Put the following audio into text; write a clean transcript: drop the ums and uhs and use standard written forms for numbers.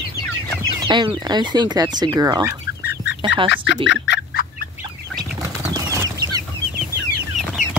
I think that's a girl. It has to be.